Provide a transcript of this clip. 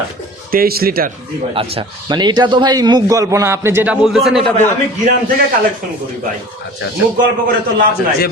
23 litre. আচ্ছা, মানে এটা তো ভাই মুখ গল্প না, আপনি যেটা বলতেছেন এটা তো আমি গ্রাম থেকে কালেকশন করি ভাই। আচ্ছা, মুখ গল্প করে তো লাভ নাই।